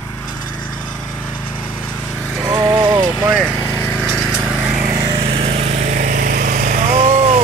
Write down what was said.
Oh, man. Oh.